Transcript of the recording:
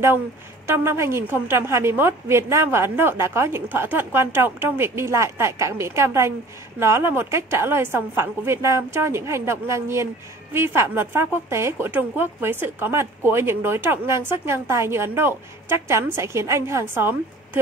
Đông. Trong năm 2021, Việt Nam và Ấn Độ đã có những thỏa thuận quan trọng trong việc đi lại tại cảng biển Cam Ranh. Nó là một cách trả lời sòng phẳng của Việt Nam cho những hành động ngang nhiên, vi phạm luật pháp quốc tế của Trung Quốc với sự có mặt của những đối trọng ngang sức ngang tài như Ấn Độ, chắc chắn sẽ khiến anh hàng xóm.